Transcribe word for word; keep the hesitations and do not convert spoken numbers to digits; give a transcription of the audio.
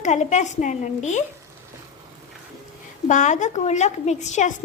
కలిపేస్తున్నానండి. బాగా కూరలోకి మిక్స్ చేస్తున్నాను.